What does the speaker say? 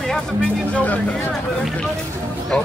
We have the minions over here with everybody.